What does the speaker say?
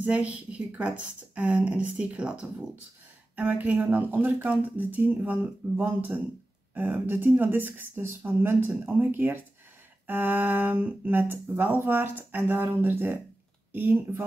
Zich gekwetst en in de steek gelaten voelt. En we krijgen aan de onderkant de 10 van wanten, de 10 van discs, dus van munten omgekeerd, met welvaart en daaronder de 1 van.